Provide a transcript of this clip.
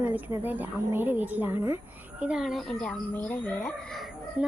നിൽക്കുന്നത് എന്റെ അമ്മയുടെ വീട്ടിലാണ്. ഇതാണ് എന്റെ അമ്മയുടെ വീട്.